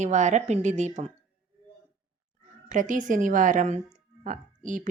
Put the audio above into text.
శనివార పిండి దీపం. ప్రతి శనివారం ఈ.